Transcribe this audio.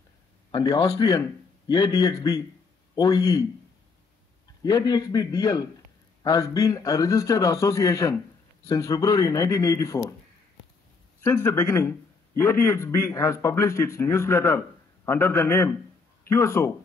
and the Austrian ADXB OEE. ADXB DL has been a registered association since February 1984. Since the beginning, ADXB has published its newsletter under the name QSO